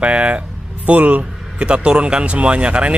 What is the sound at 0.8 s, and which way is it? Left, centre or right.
A man's voice, right.